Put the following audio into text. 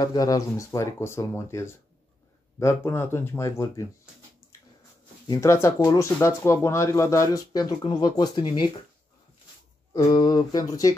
Garajul mi se pare că o să-l montez. Dar până atunci mai vorbim. Intrați acolo și dați cu abonare la Darius pentru că nu vă costă nimic. Pentru cei